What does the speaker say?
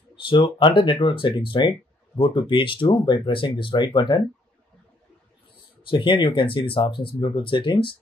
So under network settings, right, go to page 2 by pressing this right button. So here you can see this options, Bluetooth settings.